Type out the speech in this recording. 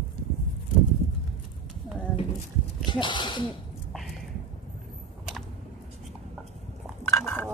And can't open it.